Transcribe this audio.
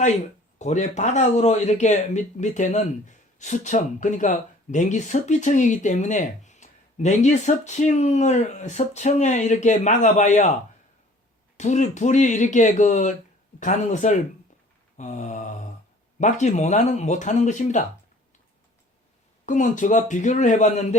고래 바닥으로 이렇게 밑에는 수층, 그러니까 냉기 습비층이기 때문에 냉기 습층에 이렇게 막아봐야 불이 이렇게 가는 것을 막지 못하는 것입니다. 그러면 제가 비교를 해봤는데.